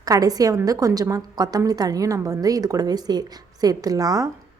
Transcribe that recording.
கடைசியாக வந்து கொஞ்சமாக கொத்தமல்லி தழையும் நம்ம வந்து இது கூடவே சேர்த்துடலாம்.